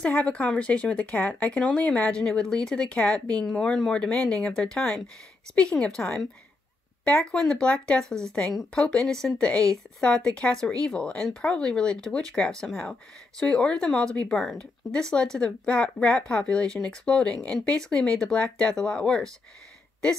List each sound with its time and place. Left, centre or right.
0.0 s speech: left
7.2 s speech: centre
14.3 s speech: centre
14.6 s speech: centre